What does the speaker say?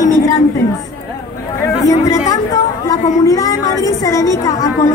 Inmigrantes. Y entre tanto, la Comunidad de Madrid se dedica a